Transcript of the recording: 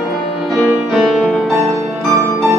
(no speech)